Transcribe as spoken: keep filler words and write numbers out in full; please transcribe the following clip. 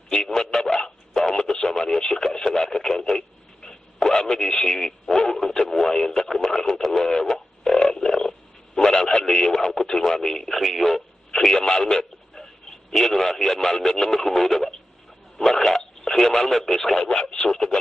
Diidmo dhab ah baa ummadda Soomaaliyeed shirka isagaa ka keentay. Go'aamadiisii waa u cuntami waayeen dadka marka runta loo eego. Maraan hadlayay waxaan ku tilmaamay riyo riyo maalmeed, iyaduna riyo maalmeedna ma rumowdaba. Marka riyo maalmeed bay iska hayd wax suurtagal.